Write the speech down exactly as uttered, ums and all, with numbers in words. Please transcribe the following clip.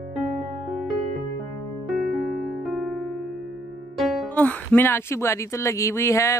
मीनाक्षी बुआरी तो लगी हुई है।